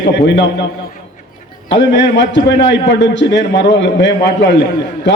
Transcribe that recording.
పోయినాం. అది నేను మర్చిపోయినా, ఇప్పటి నుంచి నేను మేము మాట్లాడలే.